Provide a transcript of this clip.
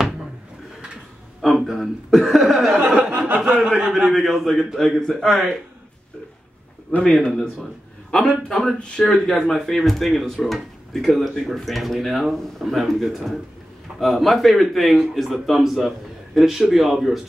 I'm done. I'm trying to think of anything else I could say. All right. Let me end on this one. I'm gonna share with you guys my favorite thing in this world because I think we're family now. I'm having a good time. My favorite thing is the thumbs up, and it should be all of yours.